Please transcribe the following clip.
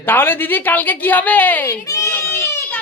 তাহলে দিদি কালকে কি হবে?